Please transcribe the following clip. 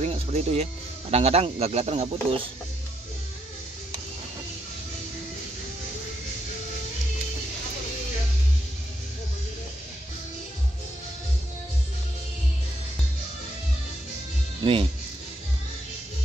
Seperti itu ya. Kadang-kadang nggak kelihatan, nggak putus. Nih.